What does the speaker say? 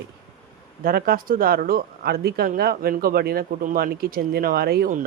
దరఖాస్తుదారుడు ఆర్థికంగా వెనుకబడిన కుటుంబానికి చెందినవారై ఉండాలి.